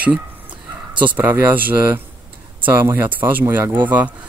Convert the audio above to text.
Co sprawia, że cała moja twarz, moja głowa